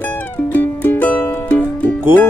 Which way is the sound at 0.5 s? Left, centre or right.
Left.